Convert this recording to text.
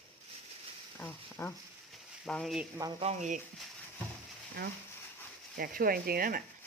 เอาเอา บังอีก บังกล้องอีก เอา อยากช่วยจริงๆนั่นน่ะ